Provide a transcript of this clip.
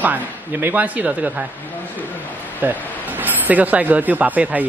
反也没关系的，这个胎。没关系，正常。对，这个帅哥就把备胎。